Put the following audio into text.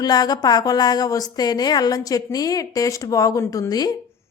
లాగా పాకంలాగా వస్తేనే అల్లం చట్నీ టేస్ట్ బాగుంటుంది.